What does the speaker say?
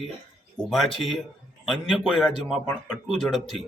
ઊભા છીએ. અન્ય કોઈ રાજ્યમાં પણ આટલું ઝડપથી.